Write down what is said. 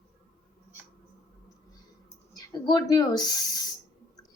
Good news.